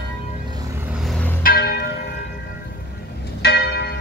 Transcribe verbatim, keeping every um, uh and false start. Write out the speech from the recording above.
(no speech)